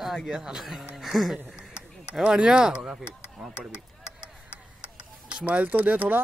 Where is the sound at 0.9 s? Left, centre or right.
Centre.